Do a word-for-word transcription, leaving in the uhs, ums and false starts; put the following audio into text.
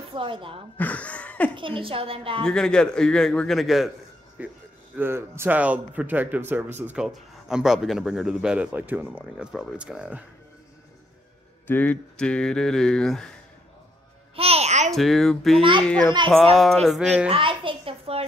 Floor though. Can you show them that? You're gonna get. You're gonna. We're gonna get the Child Protective Services called. I'm probably gonna bring her to the bed at like two in the morning. That's probably what's gonna happen. Do do do do. Hey, I to be a part of it. I think the floor.